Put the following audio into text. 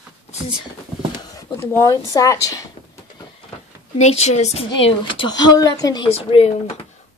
This is what the Wild Satch nature is to do, to hold up in his room.